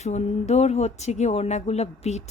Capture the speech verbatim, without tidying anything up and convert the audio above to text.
সুন্দর হচ্ছে গিয়ে ওড়নাগুলো বিট।